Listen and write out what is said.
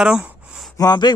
रहा हूँ वहाँ पे।